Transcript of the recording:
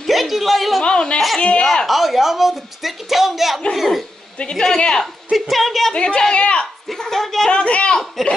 Catch it, Layla. Come on now. Yeah. Oh, you almost stick your tongue out and get it. Stick your tongue out. Stick your tongue out. Stick your tongue out. Stick your tongue out. Tongue out.